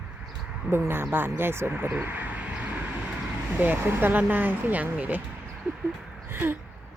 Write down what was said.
เบิ่งหน้าบ้านยายสมก็ดู แดดเป็นตะละนายคือหยังนี่เด้